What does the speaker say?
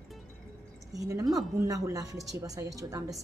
ይህንንማ ቡና ሁላ አፍልቼ ባሳያችሁ በጣም ደስ